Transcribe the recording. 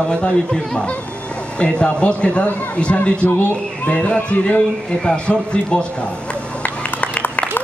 22 firma. Eta bozketan izan ditugu 908 bozka.